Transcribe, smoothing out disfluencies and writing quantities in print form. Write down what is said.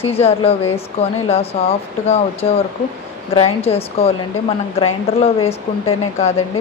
Mixie జార్లో వేసుకొని ఇలా సాఫ్ట్గా వచ్చే వరకు గ్రైండ్ చేసుకోవాలండి. మనం గ్రైండర్లో వేసుకుంటేనే కాదండి,